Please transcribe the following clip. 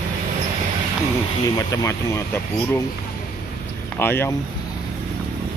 Ini macam-macam, ada burung, ayam.